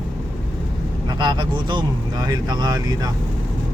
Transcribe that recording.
Nakakagutom dahil tanghali na.